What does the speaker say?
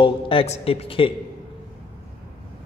XAPK.